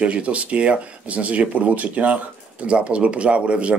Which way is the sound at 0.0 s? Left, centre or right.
Right.